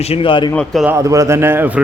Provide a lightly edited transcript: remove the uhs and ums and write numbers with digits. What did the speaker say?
Machine കാര്യങ്ങളൊക്കെ അതുപോലെ തന്നെ.